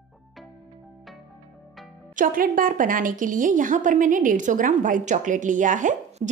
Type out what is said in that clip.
Chocolate bar बनाने के लिए यहाँ पर मैंने 150 ग्राम वाइट चॉकलेट लिया है।